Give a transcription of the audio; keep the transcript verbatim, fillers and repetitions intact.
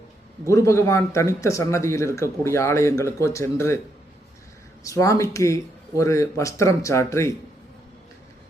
குரு பகவான் தனித்த சன்னதியில் இருக்கக்கூடிய ஆலயங்களுக்கோ சென்று சுவாமிக்கு ஒரு வஸ்திரம் சாற்றி.